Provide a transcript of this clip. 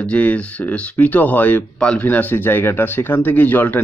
যে স্ফীত হয় পালভিনাসের জায়গাটা, সেখান থেকেই জলটা।